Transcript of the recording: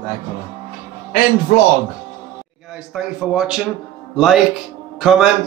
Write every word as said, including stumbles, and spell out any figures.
End vlog. Guys, thank you for watching. Like, comment.